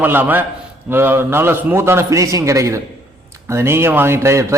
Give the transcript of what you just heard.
இல்லாமல் நல்ல ஸ்மூத்தான ஃபினிஷிங் கிடைக்குது. அதை நீங்கள் வாங்கி ட்ரை.